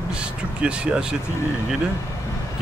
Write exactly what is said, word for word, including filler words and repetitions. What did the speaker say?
Biz Türkiye siyasetiyle ilgili.